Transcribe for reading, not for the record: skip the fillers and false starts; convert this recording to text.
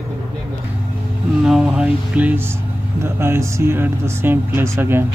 Now I place the IC at the same place again.